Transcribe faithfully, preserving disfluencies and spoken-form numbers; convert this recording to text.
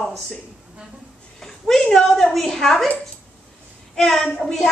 Policy. We know that we have it, and we have.